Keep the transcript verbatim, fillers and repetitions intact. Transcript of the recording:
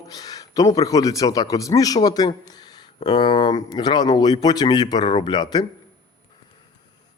Тому приходиться отак от змішувати е, гранулу і потім її переробляти.